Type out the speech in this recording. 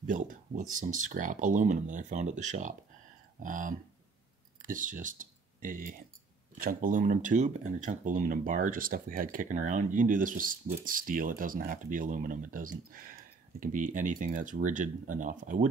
Built with some scrap aluminum that I found at the shop. It's just a chunk of aluminum tube and a chunk of aluminum bar, just stuff we had kicking around. You can do this with steel. It doesn't have to be aluminum. It can be anything that's rigid enough. I would